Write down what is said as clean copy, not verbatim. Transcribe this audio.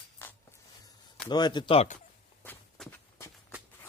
Давайте так.